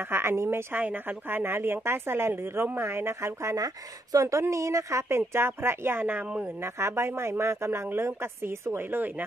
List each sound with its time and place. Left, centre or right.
0.1 s speech: right
0.7 s a woman's voice: right
3.5 s a woman's voice: right